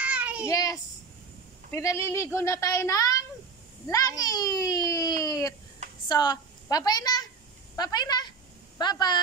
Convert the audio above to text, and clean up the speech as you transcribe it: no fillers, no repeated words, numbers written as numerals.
Yes. Pinaliligo na tayo ng langit. So, bye-bye na. Bye-bye na. Bye-bye.